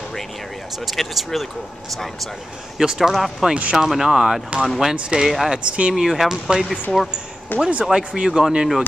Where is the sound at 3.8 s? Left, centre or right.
Centre.